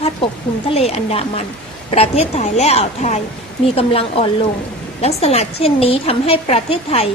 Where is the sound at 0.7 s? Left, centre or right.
Left.